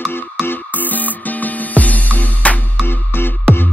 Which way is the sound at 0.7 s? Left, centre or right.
Left.